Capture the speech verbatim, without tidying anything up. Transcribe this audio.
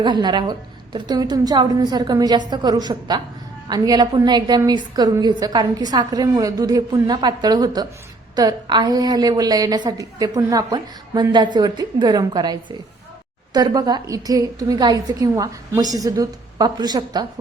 घालणार आहोत. तर तुम्ही तुमच्या आवडीनुसार कमी जास्त करू शकता. आणि याला पुन्हा एकदा मिक्स करून घ्यायचं, कारण की साखरेमुळे दूध हे पुन्हा पातळ होतं. तर आहे ह्या लेवलला येण्यासाठी ते पुन्हा आपण मंद आचेवरती गरम करायचे. तर बघा, इथे तुम्ही गाईचं किंवा म्हशीचं दूध वापरू शकता.